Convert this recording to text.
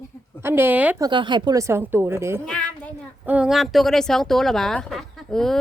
อันเด้เพิ่นก็ให้ผู้ละสองตัวแล้วเด้ งามได้เนาะ เอองามตัวก็ได้สองตัวแล้วบ่าเอ